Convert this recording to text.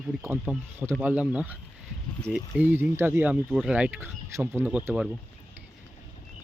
পুরোপুরি কনফার্ম হতে পারলাম না যে এই রিংটা দিয়ে আমি পুরোটা রাইড সম্পূর্ণ করতে পারবো।